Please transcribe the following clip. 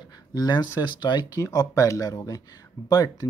Lens से strike की और पैरेलल हो गई। बट।